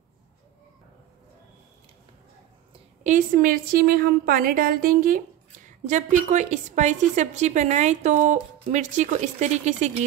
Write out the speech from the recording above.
इस मिर्ची में हम पानी डाल देंगे। जब भी कोई स्पाइसी सब्जी बनाए तो मिर्ची को इस तरीके से।